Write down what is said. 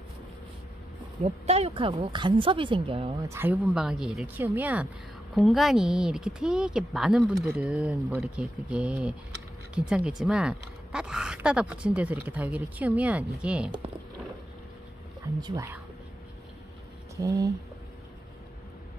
옆다육하고 간섭이 생겨요. 자유분방하게 얘를 키우면 공간이 이렇게 되게 많은 분들은 뭐 이렇게 그게 괜찮겠지만 따닥따닥 붙인 데서 이렇게 다육이를 키우면 이게 안 좋아요. 이렇게.